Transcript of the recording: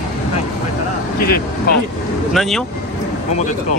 はい、これから生地。何を？桃鉄。